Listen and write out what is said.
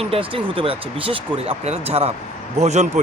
Interesting হতে যাচ্ছে, বিশেষ করে আপনারা যারা ভোজন।